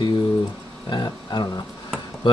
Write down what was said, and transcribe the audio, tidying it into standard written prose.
To that. I don't know.